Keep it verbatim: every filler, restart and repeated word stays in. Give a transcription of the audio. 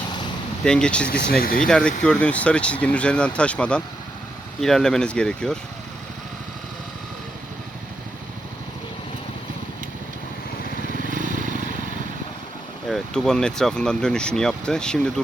Denge çizgisine gidiyor. İlerideki gördüğünüz sarı çizginin üzerinden taşmadan ilerlemeniz gerekiyor. Evet, dubanın etrafından dönüşünü yaptı. Şimdi